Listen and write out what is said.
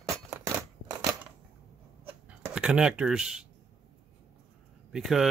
The connectors, because